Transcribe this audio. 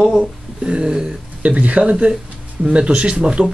Επιτυχάνεται με το σύστημα αυτό.